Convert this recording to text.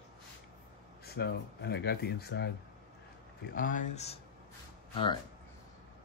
So, and I got the inside, the eyes. All right.